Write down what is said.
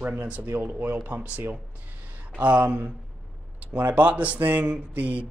Remnants of the old oil pump seal. When I bought this thing, the